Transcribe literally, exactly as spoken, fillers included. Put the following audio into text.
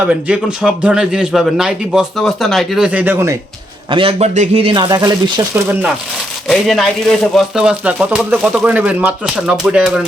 পাবেন, যে কোনো সব ধরনের জিনিস পাবেন। নাইটি বস্তা বস্তা নাইটি রয়েছে, এই দেখুন, এই আমি একবার দেখিয়ে দিই, না দেখালে বিশ্বাস করবেন না। এই যে নাইটি রয়েছে বস্তা বস্তা, কত কত কত করে নেবেন? মাত্র নব্বই টাকা করে।